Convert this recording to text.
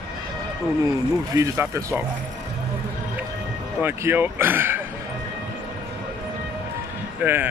No vídeo, tá, pessoal? Então aqui é o...